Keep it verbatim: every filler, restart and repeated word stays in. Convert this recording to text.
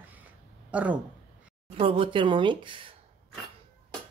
ال robot ال robot Thermomix.